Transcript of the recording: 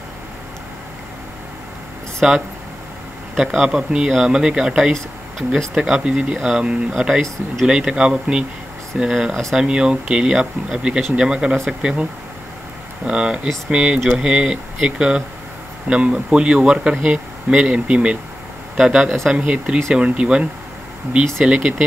7 तक आप अपनी, मतलब कि 28 अगस्त तक आप इजीली, 28 जुलाई तक आप अपनी आसामियों के लिए आप एप्लीकेशन जमा करा सकते हो। इसमें जो है एक number polio worker है, male and female, तादाद असामी है 371, 20 से लेकर।